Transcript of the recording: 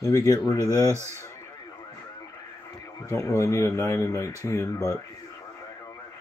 Maybe get rid of this. I don't really need a 9 and 19, but.